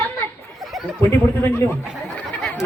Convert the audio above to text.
ಕೊಂಡಿ ಬಿಡ್ತಿದ್ದಂಗಿಲ್ಲ ಇವ.